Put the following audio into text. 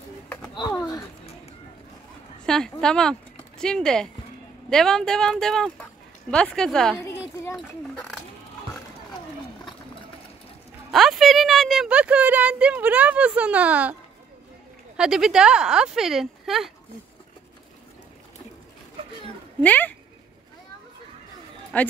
Oh. Heh, tamam. Şimdi. Devam devam devam. Bas gaza. İleri geçeceğim şimdi. Aferin annem, bak öğrendim. Bravo sana. Hadi bir daha, aferin. Heh. Ne?